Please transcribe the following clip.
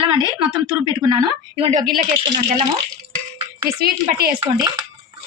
అండి మొత్తం తురుము పెట్టుకున్నాను. ఇదిగోండి ఒక గిన్నెలోకి వేసుకున్నాను బెల్లము. మీ స్వీట్ని బట్టి వేసుకోండి.